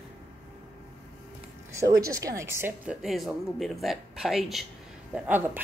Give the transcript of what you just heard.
So we're just going to accept that there's a little bit of that page, that other